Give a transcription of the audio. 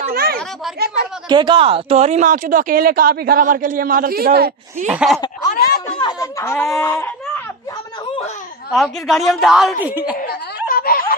के का तोरी माँ चुदो अकेले का भी घर भर के लिए मादर चुदो। अरे तो आपकी गाड़ी में डाल उठी।